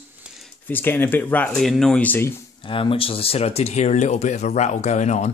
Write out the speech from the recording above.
If it's getting a bit rattly and noisy, which as I said, I did hear a little bit of a rattle going on.